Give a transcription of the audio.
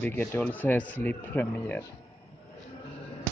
We get also asleep from here.